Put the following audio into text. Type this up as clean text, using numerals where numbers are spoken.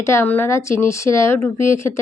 এটা আপনারা চিনির শিরায়ও ডুবিয়ে খেতে।